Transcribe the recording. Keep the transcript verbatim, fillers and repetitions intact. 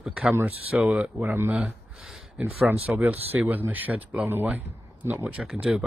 A camera so that when I'm uh, in France I'll be able to see whether my shed's blown away. Not much I can do about